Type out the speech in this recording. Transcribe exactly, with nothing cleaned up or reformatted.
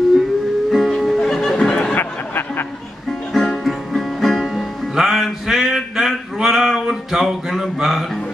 Lion said that's what I was talking about.